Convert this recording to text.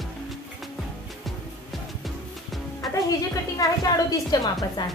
आता हे जे कटिंग आहे ते 38च्या मापाचं आहे.